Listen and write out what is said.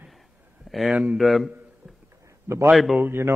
And the Bible,